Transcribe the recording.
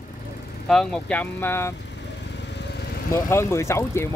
Hơn 100, hơn 16 triệu.